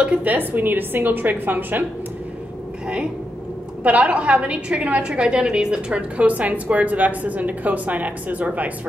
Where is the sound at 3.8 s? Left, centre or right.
Right.